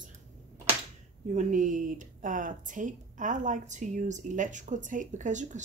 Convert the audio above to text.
You will need tape. I like to use electrical tape because you can